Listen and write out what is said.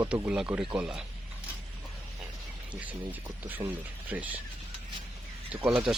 কতগুলা করে কলা দেখছেন, এই যে কত সুন্দর ফ্রেশ। তো কলা চাষ।